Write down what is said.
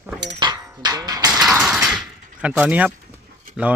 ขั้นตอนนี้ครับ เรา